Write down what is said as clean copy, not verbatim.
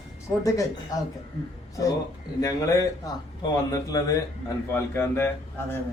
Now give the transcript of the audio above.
കോട്ടുകൈ. Okay. അപ്പോ ഞങ്ങള് ഇപ്പൊ വന്നിട്ടുള്ളത് അൻഫാൽഖാന്റെ അതെ.